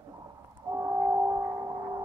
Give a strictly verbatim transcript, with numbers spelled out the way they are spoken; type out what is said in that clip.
(no speech)